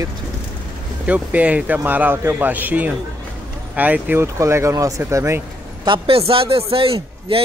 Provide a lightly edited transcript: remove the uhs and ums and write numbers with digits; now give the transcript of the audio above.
Tem o PR, tem o Amaral, tem o Baixinho. Aí tem outro colega nosso aí também. Tá pesado esse aí. E aí?